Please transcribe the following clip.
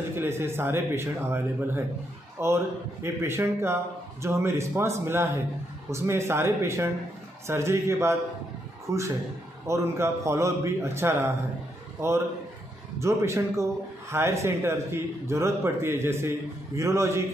के लिए से सारे पेशेंट अवेलेबल है। और ये पेशेंट का जो हमें रिस्पांस मिला है उसमें सारे पेशेंट सर्जरी के बाद खुश है और उनका फॉलोअप भी अच्छा रहा है। और जो पेशेंट को हायर सेंटर की ज़रूरत पड़ती है, जैसे यूरोलॉजी।